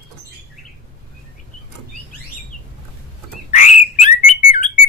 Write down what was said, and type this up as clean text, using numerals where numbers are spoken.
(no speech)